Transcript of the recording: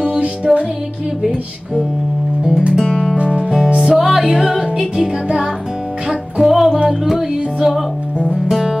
人に厳しく、そういう生き方かっこ悪いぞ。